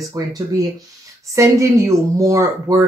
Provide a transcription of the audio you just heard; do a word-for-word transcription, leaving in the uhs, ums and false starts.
Is going to be sending you more work.